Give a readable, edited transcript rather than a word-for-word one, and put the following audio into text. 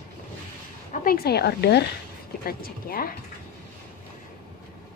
Apa yang saya order? Kita cek ya.